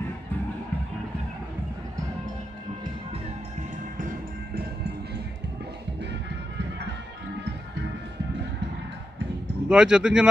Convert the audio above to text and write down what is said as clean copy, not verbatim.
Доча, ты не.